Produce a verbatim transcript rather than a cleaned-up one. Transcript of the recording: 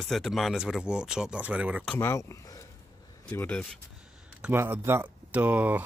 I said, the miners would have walked up, that's where they would have come out. They would have come out of that door.